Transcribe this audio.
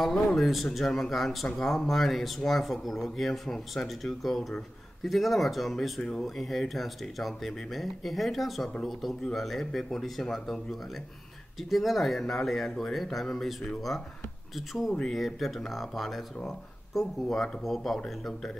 Hello, ladies and gentlemen, guys and girls. My name is Y for Golo again from 72 Golder. ဒီသင်ခန်းစာမှာကျွန်တော်မိတ်ဆွေတို့ inheritance တွေအကြောင်းသင်ပေးမယ်။ Inheritance ဆိုတာဘယ်လိုအသုံးပြုတာလဲ၊ဘယ် condition မှာအသုံးပြုရလဲ။ဒီသင်ခန်းစာတွေကနားလည်ရလွယ်တယ်ဒါပေမဲ့မိတ်ဆွေတို့ကတချို့တွေရဲ့ပြဿနာကဘာလဲဆိုတော့ကုတ်ကူကသဘောပေါက်တယ်လုပ်တတ်တယ်။